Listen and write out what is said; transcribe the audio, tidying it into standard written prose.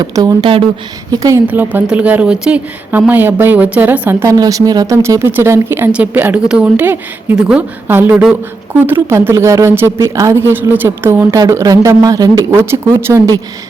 చెప్తూ ఉంటాడు. ఇక ఇంతలో పంతులు గారు వచ్చి అమ్మాయి అబ్బాయి వచ్చారా సంతానలక్ష్మి వ్రతం చేపించడానికి అని చెప్పి అడుగుతూ ఉంటే, ఇదిగో అల్లుడు కూతురు పంతులు గారు అని చెప్పి ఆదికేశవులు చెప్తూ ఉంటాడు. రండమ్మా రండి, వచ్చి కూర్చోండి.